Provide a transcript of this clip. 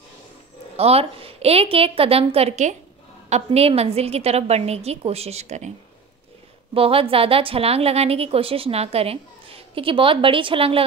और एक एक कदम करके अपने मंजिल की तरफ बढ़ने की कोशिश करें। बहुत ज़्यादा छलांग लगाने की कोशिश ना करें, क्योंकि बहुत बड़ी छलांग।